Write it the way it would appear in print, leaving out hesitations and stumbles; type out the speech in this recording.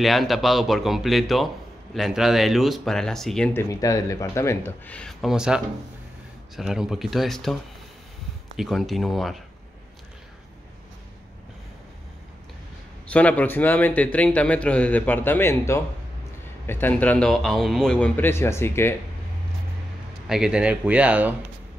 Le han tapado por completo la entrada de luz para la siguiente mitad del departamento. Vamos a cerrar un poquito esto y continuar. Son aproximadamente 30 metros de departamento. Está entrando a un muy buen precio, así que hay que tener cuidado.